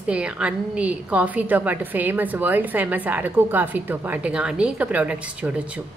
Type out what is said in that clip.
అన్ని కాఫీతో పాటు famous, world famous Araku కాఫీతో పాటుగా అనేక ప్రోడక్ట్స్ చూడొచ్చు.